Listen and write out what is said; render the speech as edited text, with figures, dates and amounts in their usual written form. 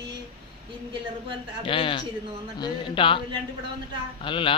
Inhaler പോലത്തെ അത് വലിച്ചിരുന്നു. എന്നിട്ട് ഇവിടെ വന്നിട്ട് അല്ലല്ല.